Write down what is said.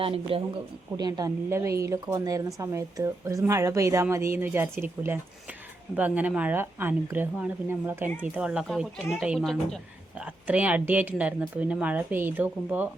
അനുഗ്രഹം കൂടിയാണ്. നല്ല വെയിലൊക്കെ വന്നിരുന്ന സമയത്ത് ഒരു മഴ പെയ്താൽ മതി എന്ന് വിചാരിച്ചിരിക്കൂലേ. അപ്പോൾ അങ്ങനെ മഴ അനുഗ്രഹമാണ്. പിന്നെ നമ്മളെ കിണറ്റിലത്തെ വെള്ളമൊക്കെ വറ്റുന്ന ടൈമാണ്. അത്രയും അടിയായിട്ടുണ്ടായിരുന്നു. അപ്പോൾ പിന്നെ മഴ പെയ്ത് നോക്കുമ്പോൾ.